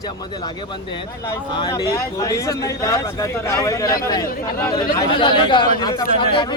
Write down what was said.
मध्ये लागेबंदी आहेत आणि पोलीस कुठल्या प्रकारची कारवाई करत नाही.